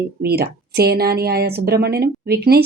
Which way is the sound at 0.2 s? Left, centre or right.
Right.